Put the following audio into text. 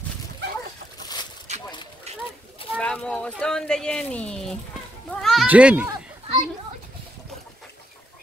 Bueno, vamos, ¿dónde Jenny? Jenny.